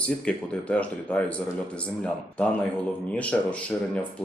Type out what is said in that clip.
Сітки, куди теж долітають зорельоти землян. Та найголовніше — розширення впливу.